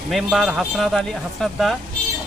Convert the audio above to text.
Member Hasnat Ali Hasnat the.